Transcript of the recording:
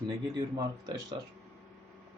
Geliyorum arkadaşlar.